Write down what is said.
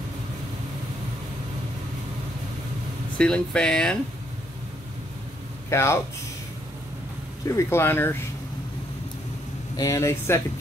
Ceiling fan, couch, two recliners, and a second